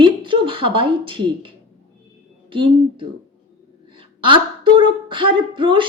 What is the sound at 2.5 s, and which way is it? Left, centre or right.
Speech, right.